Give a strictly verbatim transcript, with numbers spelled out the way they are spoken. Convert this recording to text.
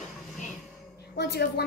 Once you have one.